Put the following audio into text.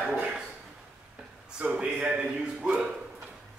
Boards. So they had to use wood.